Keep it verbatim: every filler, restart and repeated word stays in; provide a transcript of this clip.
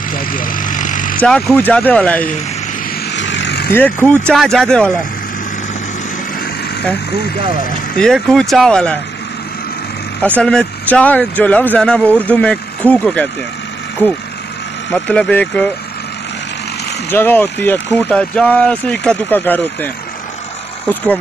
चाह खूह जादे वाला है ये ये खूह चाह जादे वाला है, खूह चाह वाला, ये खूह चाह वाला है। असल में चाह जो लफ्ज़ है ना वो उर्दू में खूह को कहते हैं। खूह मतलब एक जगह होती है खूह टाइप, जहाँ ऐसे इक्का दुक्का घर होते हैं, उसको हम।